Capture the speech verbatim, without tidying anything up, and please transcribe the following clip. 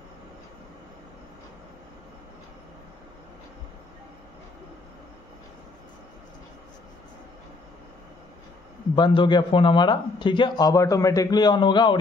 बंद हो गया फ़ोन हमारा, ठीक है। अब ऑटोमेटिकली ऑन होगा और।